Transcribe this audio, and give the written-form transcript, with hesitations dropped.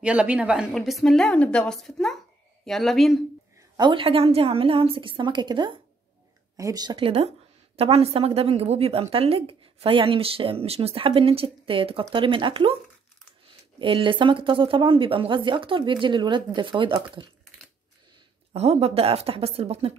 يلا بينا بقى نقول بسم الله ونبدا وصفتنا. يلا بينا. أول حاجة عندي هعملها، همسك السمكة كده اهي بالشكل ده. طبعا السمك ده بنجيبوه بيبقى متلج، فيعني مش مستحب ان انت تكتري من اكله. السمك الطازه طبعا بيبقى مغذي أكتر، بيدي للولاد فوائد أكتر. اهو ببدا افتح بس البطن.